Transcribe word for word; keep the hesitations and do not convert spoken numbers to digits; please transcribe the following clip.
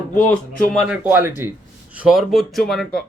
সর্বোচ্চ মানের কোয়ালিটি, সর্বোচ্চ মানের।